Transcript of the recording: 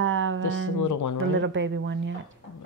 This is the little one, right? The little baby one, yeah.